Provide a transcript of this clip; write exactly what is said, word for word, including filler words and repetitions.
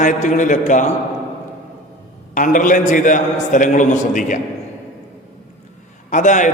ആയത്തുകളിലൊക്കെ underline ചെയ്ത സ്ഥലങ്ങളൊന്ന് ശ്രദ്ധിക്കാം. അതായത്.